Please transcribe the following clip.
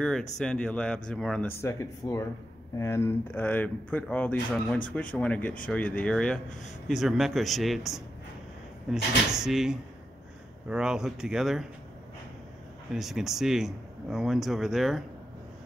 Here at Sandia Labs, and we're on the second floor, and I put all these on one switch. I want to show you the area. These are Mecho shades, and as you can see, they're all hooked together. And as you can see, one's over there.